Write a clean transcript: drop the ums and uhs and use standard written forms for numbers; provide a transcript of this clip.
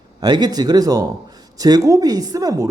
알겠지? 그래서 제곱이 있으면 모르.